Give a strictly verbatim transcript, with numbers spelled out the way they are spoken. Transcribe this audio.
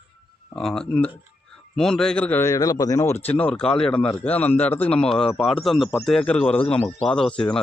இந்த மூன்று ஏக்கருக்கு இடையில பார்த்தீங்கன்னா ஒரு சின்ன ஒரு காலி இடம் தான் இருக்குது. ஆனால் அந்த இடத்துக்கு நம்ம இப்போ அடுத்து அந்த பத்து ஏக்கருக்கு வர்றதுக்கு நமக்கு பாதை வசதியெல்லாம்.